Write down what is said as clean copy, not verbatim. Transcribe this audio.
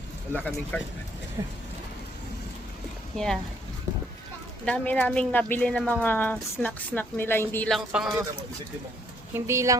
Wala kaming cart. Yeah. Dami naming nabili ng mga snack-snack nila, hindi lang pang Pakita mo, isipin mo. Hindi lang.